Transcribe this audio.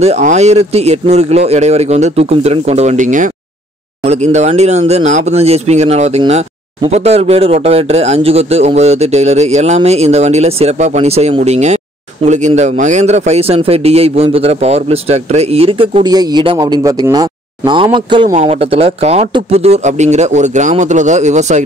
1800 kilo எடை வரைக்கும் வந்து தூக்கும் திறன் கொண்ட வண்டிங்க. உங்களுக்கு இந்த வண்டியில் வந்து 45 ஹெச்பிங்கிறனால பார்த்தீங்கன்னா 36 பிளேடு ரொட்டவேட்டர், 5 கொத்து 9 கொத்து டெய்லரு எல்லாமே இந்த வண்டியில் சிறப்பாக பணி செய்ய முடியுங்க. உங்களுக்கு இந்த Mahindra 575 DI Bhoomiputra power plus tractor இருக்கக்கூடிய இடம் அப்படின்னு பார்த்தீங்கன்னா நாமக்கல் மாவட்டத்தில் காட்டுப்புதூர் அப்படிங்கிற ஒரு கிராமத்தில் தான் விவசாயி.